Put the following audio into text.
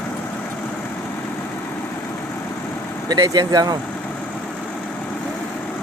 เป็นได้เสียงเครื่องเฮา